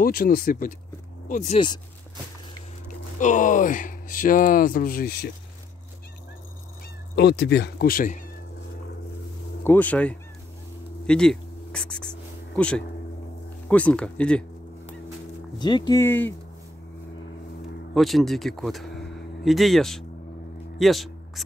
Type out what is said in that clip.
Лучше насыпать. Вот здесь. Ой, сейчас, дружище. Вот тебе, кушай. Кушай. Иди. Кс -кс -кс. Кушай. Вкусненько, иди. Дикий. Очень дикий кот. Иди ешь. Ешь.